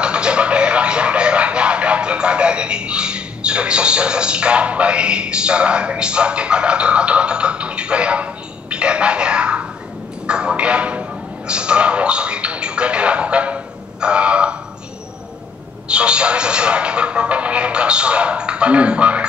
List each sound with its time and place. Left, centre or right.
0.0 s music: centre
10.2 s a sound: centre
15.9 s speech: right